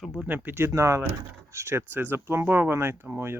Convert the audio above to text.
Щоб не під'єднали. Щит цей запломбований, тому я.